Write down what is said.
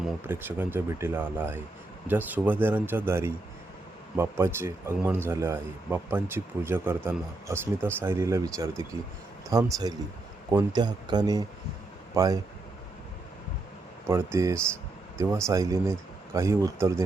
प्रेक्षकांच्या भेटीला आला आहे, ज्यात सुभेदारांच्या दारी बाप्पाचे आगमन झाले आहे. बाप्पांची पूजा करताना अस्मिता सायलीला विचारते की, थांब सायली, कोणत्या हक्काने पाय पडतेस? तेव्हा सायलीने काही उत्तर.